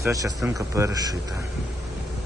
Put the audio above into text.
Ця частинка перешита.